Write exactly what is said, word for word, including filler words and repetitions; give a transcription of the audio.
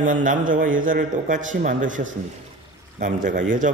남자와 여자를 똑같이 만드셨습니다. 남자가 여자.